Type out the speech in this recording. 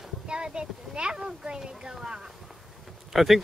So it's never going to go off. I think.